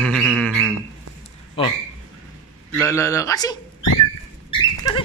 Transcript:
Oh. La la la, kasih.